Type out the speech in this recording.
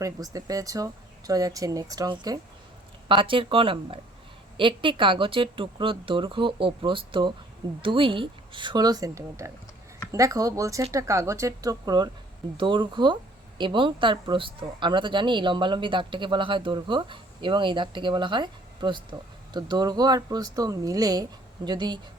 করি বুঝতে পেরেছো। চলে যাচ্ছে নেক্সট অঙ্কে। 5-এর ক নাম্বার, একটি কাগজের টুকরোর দৈর্ঘ্য ও প্রস্থ 2 16 সেন্টিমিটার। দেখো বলছে একটা কাগজের টুকরোর দৈর্ঘ্য এবং তার প্রস্থ, আমরা তো জানি এই লম্বালম্বি দাগটাকে বলা হয় দৈর্ঘ্য এবং এই দাগটাকে বলা হয় প্রস্থ। তো দৈর্ঘ্য আর প্রস্থ মিলে যদি